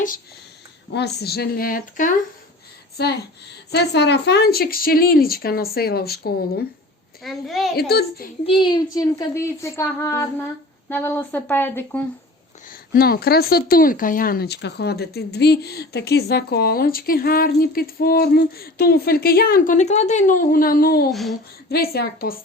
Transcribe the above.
Ось жилетка. Це сарафанчик ще Лілічка носила в школу. Андрей. І тут дівчинка, дивіться, яка гарна на велосипедику. Ну, красотулька Яночка ходить. І дві такі заколочки гарні під форму. Туфельки. Янко, не клади ногу на ногу. Дивись, як.